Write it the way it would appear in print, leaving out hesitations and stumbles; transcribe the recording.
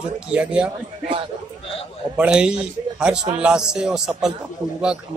किया गया और बड़े ही हर्ष उल्लास से और सफलतापूर्वक।